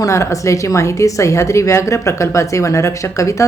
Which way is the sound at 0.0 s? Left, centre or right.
Left.